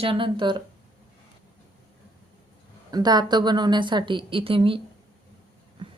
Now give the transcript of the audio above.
त्याच्यानंतर दात बनवण्यासाठी इथे मी.